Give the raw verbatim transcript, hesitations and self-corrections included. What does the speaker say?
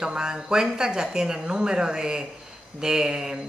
Tomado en cuenta, ya tienen número de, de,